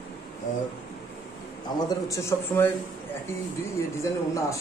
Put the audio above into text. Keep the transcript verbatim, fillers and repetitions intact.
আমাদের হচ্ছে সবসময় একই ডিজাইনের ওড়না আসে।